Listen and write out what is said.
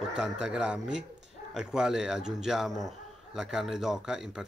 80 grammi, al quale aggiungiamo la carne d'oca, in